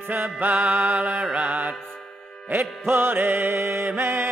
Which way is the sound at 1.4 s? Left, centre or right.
Right.